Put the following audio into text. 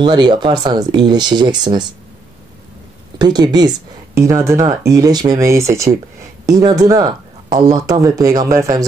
Bunları yaparsanız iyileşeceksiniz. Peki biz inadına iyileşmemeyi seçip inadına Allah'tan ve Peygamber Efendimiz'den